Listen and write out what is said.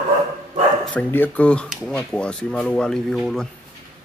Phanh đĩa cơ cũng là của Shimano Alivio luôn.